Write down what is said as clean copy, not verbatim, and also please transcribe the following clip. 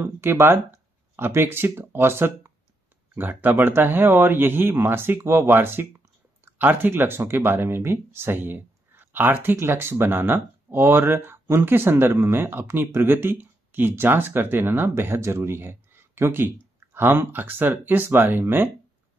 के बाद अपेक्षित औसत घटता बढ़ता है और यही मासिक व वार्षिक आर्थिक लक्ष्यों के बारे में भी सही है। आर्थिक लक्ष्य बनाना और उनके संदर्भ में अपनी प्रगति की जांच करते रहना बेहद जरूरी है, क्योंकि हम अक्सर इस बारे में।